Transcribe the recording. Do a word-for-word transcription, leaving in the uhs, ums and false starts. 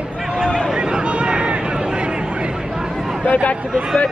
Go back to the set.